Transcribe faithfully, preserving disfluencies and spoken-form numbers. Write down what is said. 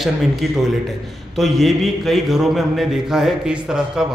में इनकी टॉयलेट है। तो ये भी कई घरों में हमने देखा है कि इस तरह का।